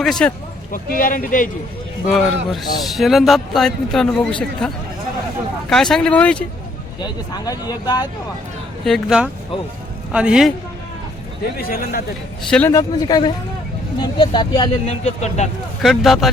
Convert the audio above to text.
कसे आहेत? पक्की गॅरंटी द्यायची. बर बर शेलंदात आहेत मित्रांनो, बघू शकता. काय सांगली भाऊ याची? द्यायची सांगायची एकदा आहेत बाबा. एकदा. हो. आणि ही? ते बी शेलन दात. शेलंदात म्हणजे काय भाई? नेमकेच दाती आले, नेमकेच कटदात. कटदात.